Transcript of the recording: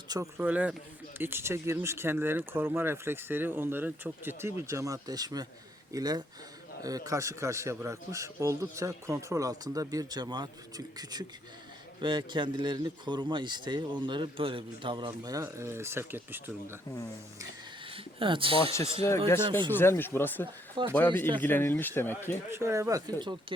Çok böyle iç içe girmiş kendilerini koruma refleksleri onların çok ciddi bir cemaatleşme ile karşı karşıya bırakmış. Oldukça kontrol altında bir cemaat. Çünkü küçük ve kendilerini koruma isteği onları böyle bir davranmaya sevk etmiş durumda. Evet. Bahçesi de Hocam gerçekten güzelmiş burası. Bahçe Bayağı bir ilgilenilmiş demek ki. Şöyle bakın çok.